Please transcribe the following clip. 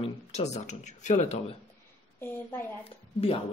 Czas zacząć. Fioletowy. Violet. Biały.